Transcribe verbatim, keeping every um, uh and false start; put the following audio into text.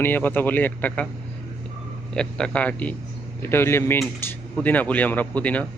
ধনিয়া পাতা বলি এক টাকা, এক টাকা আটি। এটা হইলে মিন্ট, পুদিনা বলি আমরা, পুদিনা।